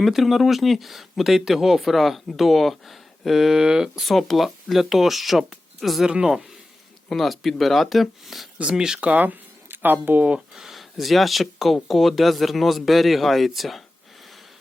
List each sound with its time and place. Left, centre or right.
0.0 s speech: centre
4.0 s speech: centre
6.1 s speech: centre
7.1 s speech: centre
8.7 s speech: centre
9.1 s speech: right
9.6 s speech: right
10.5 s speech: centre